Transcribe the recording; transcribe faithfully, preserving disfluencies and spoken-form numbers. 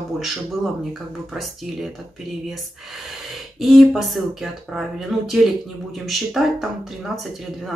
Больше было, мне как бы простили этот перевес. И посылки отправили. Ну, телек не будем считать, там тринадцать или двенадцать.